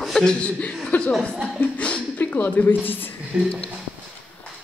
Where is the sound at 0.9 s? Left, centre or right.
Left.